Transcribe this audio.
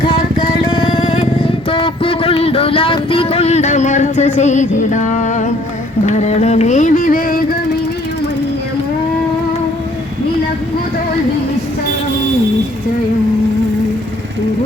സഖാക്കളെ, തോക്കുകൊണ്ടു ലാത്തി കൊണ്ടമർച്ച ചെയ്തിടാം. ഭരണമേ വിവേകമിനിയുമന്യമോ, നിനക്കു തോൽവി നിശ്ചയം നിശ്ചയം.